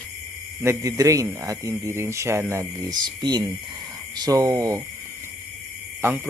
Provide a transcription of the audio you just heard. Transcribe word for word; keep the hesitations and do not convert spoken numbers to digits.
nagdi-drain at hindi rin siya nag-spin. So, ang